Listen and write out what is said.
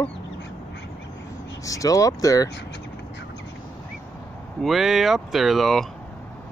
Still up there. Way up there though.